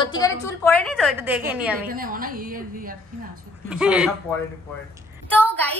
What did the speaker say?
সত্যিকারের চুল পড়েনি তো, একটু দেখে নি আমি। তো গাইস।